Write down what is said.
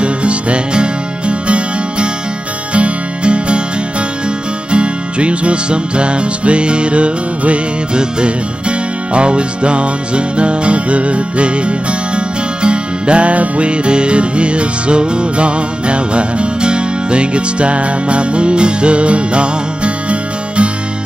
Understand. Dreams will sometimes fade away, but there always dawns another day. And I've waited here so long, now I think it's time I moved along.